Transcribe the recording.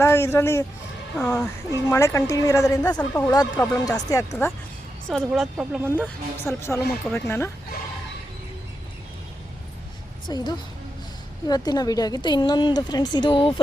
ಇದರಲ್ಲಿ ಈಗ ಮಳೆ ಕಂಟಿನ್ಯೂ ಇರೋದ್ರಿಂದ ಸ್ವಲ್ಪ ಹುಳದ ಪ್ರಾಬ್ಲಮ್ ಜಾಸ್ತಿ ಆಗ್ತದೆ. ಸೊ ಅದು ಹುಳದ ಪ್ರಾಬ್ಲಮ್ ಒಂದು ಸ್ವಲ್ಪ ಸಾಲ್ವ್ ಮಾಡ್ಕೋಬೇಕು ನಾನು. ಸೊ ಇದು ಇವತ್ತಿನ ವೀಡಿಯೋ ಆಗಿತ್ತು. ಇನ್ನೊಂದು ಫ್ರೆಂಡ್ಸ್, ಇದು.